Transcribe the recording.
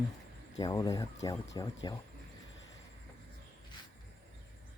แจ๋วเลยครับแจ๋วแจ๋วแจ๋ว